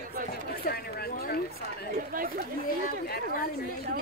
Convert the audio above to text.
Except one. Yeah, we got a lot of negative.